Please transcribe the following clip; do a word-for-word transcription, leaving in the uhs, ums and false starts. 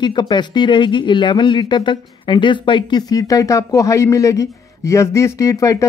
की कैपेसिटी रहेगी ग्यारह लीटर तक एंड इस बाइक की सीट हाइट आपको हाई मिलेगी। Yezdi street fighter.